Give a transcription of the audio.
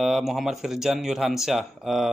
Muhammad Firjan Yurhansyah.